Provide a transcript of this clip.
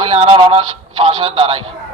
আঁরার অনর পাশে দাঁড়াই।